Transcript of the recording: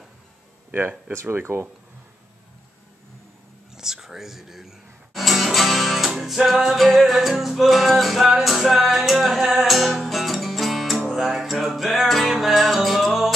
Yeah, it's really cool. That's crazy, dude. The television's put us out inside your head like a Barry Manilow.